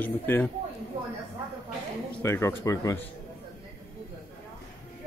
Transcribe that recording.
Viešbutyje. Štai koks puikus.